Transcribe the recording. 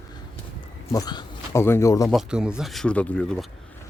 Bak az önce oradan baktığımızda şurada duruyordu bak.